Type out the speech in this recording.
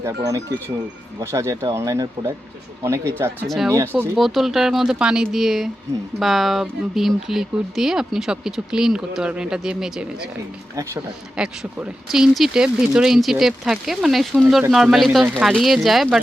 তারপর অনেক কিছু বসা যায়, এটা অনলাইনের প্রোডাক্ট, অনেকেই চাচ্ছিলেন, নিয়ে আসছি। বোতলটার মধ্যে পানি দিয়ে বা ভিম লিকুইড দিয়ে আপনি সবকিছু ক্লিন করতে পারবেন এটা দিয়ে মেজে মেজে আর কি। 100 টাকা। 100 করে। ইঞ্চি টেপ, ভিতরে ইঞ্চি টেপ থাকে, মানে সুন্দর। নর্মালি তো হারিয়ে যায়, বাট।